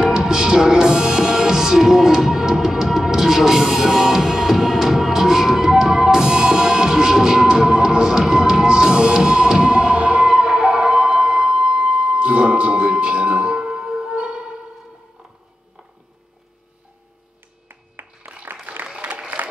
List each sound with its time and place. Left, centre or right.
0.0 s music: centre
18.5 s applause: right